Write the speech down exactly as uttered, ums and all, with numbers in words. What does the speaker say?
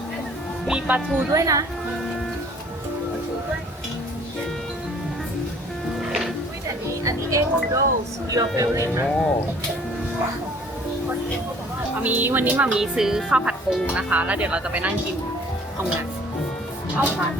มีปลาทูด้วยนะปลาทูด้วยอุ้ยแต่นี้อันนี้ egg noodles your favorite โอ้ มามีวันนี้มามีซื้อข้าวผัดปูนะคะ แล้วเดี๋ยวเราจะไปนั่งกินตรงนั้นเอาค่ะ